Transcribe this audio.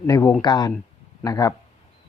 ในวงการนะครับ